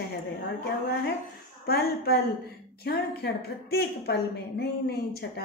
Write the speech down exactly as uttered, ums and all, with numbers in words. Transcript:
है। और क्या हुआ है? पल पल, क्षण क्षण, प्रत्येक पल में नई नई छटा।